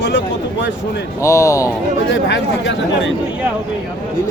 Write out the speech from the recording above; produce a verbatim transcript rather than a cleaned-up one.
হলো কত বয়স শুনেন। ও। ওই যে ভাই জিজ্ঞাসা করেন।